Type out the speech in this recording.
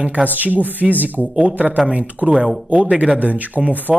Em castigo físico ou tratamento cruel ou degradante como forma.